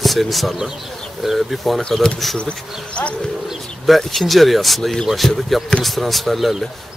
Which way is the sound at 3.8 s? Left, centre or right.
Centre.